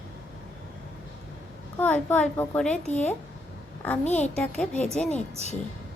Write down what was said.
অল্প অল্প করে দিয়ে আমি এটাকে ভেজে নিচ্ছি।